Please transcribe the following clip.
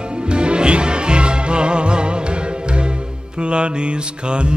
I tiha planinska.